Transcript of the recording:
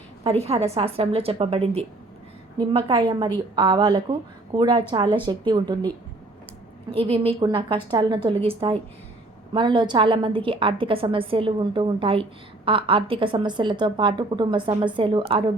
పరిహార శాస్త్రంలో చెప్పబడింది. నిమ్మకాయ మరియు ఆవాలకు కూడా చాలా శక్తి ఉంటుంది. ఇవి మీకున్న కష్టాలను తొలగిస్తాయి. మనలో చాలామందికి ఆర్థిక సమస్యలు ఉంటూ ఉంటాయి. ఆ ఆర్థిక సమస్యలతో పాటు కుటుంబ సమస్యలు, ఆరోగ్య.